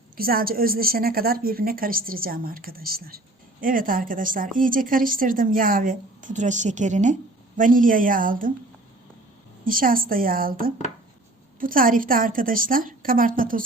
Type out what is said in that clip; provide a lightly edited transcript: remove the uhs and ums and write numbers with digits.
Güzelce özleşene kadar birbirine karıştıracağım arkadaşlar. Evet arkadaşlar, iyice karıştırdım yağ ve pudra şekerini. Vanilyayı aldım. Nişastayı aldım. Bu tarifte arkadaşlar kabartma tozu